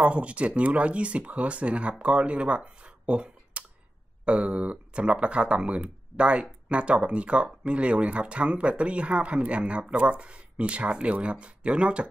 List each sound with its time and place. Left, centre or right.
0.0 s speech: right